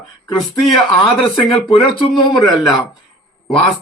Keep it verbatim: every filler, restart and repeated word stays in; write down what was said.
ക്രിസ്തീയ ആദർശങ്ങൾ പുലർത്തുന്നവരുമല്ല.